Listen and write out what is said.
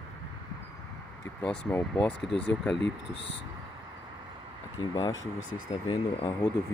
Aqui próximo ao Bosque dos Eucaliptos. Aqui embaixo você está vendo a rodovia.